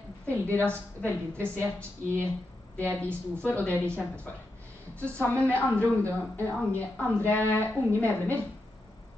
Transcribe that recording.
Veldig raskt veldig interessert i det de sto for og det de kjempet for. Så sammen med andre unge medlemmer.